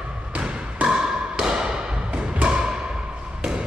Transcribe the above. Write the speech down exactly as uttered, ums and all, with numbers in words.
(no speech)